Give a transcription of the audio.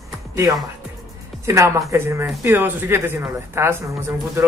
Liga Master. Sin nada más que decir, me despido. Suscríbete si no lo estás. Nos vemos en un futuro.